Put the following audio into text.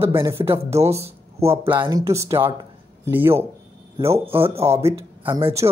The benefit of those who are planning to start LEO, low Earth orbit amateur.